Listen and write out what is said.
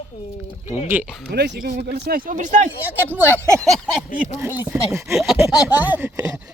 Pugi. Nice, ikaw mag-alas nice. Oh, bilis nice. Iakat mo eh. Yung bilis na.